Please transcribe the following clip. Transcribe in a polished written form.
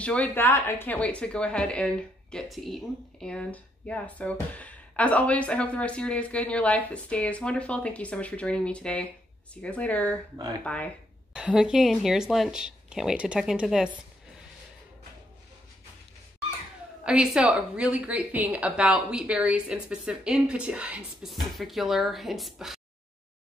Enjoyed that. I can't wait to go ahead and get to eating. And yeah, so as always, I hope the rest of your day is good and your life stays wonderful. Thank you so much for joining me today. See you guys later. Bye. Bye. Okay, and here's lunch. Can't wait to tuck into this. Okay, so a really great thing about wheat berries in specific.